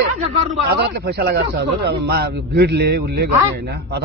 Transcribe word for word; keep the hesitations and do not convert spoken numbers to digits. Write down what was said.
अदालतले फैसला गर्छ हजुर, अब मा भिडले उसले गर्ने होइन।